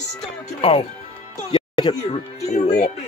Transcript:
Oh. Yeah,